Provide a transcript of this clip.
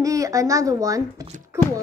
Another one. Cool.